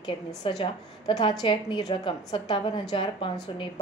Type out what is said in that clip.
કેદની સજા તથા ચેકની રકમ 57,500.